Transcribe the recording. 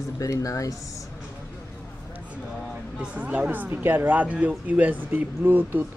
Very nice. This is loudspeaker, radio, USB, Bluetooth.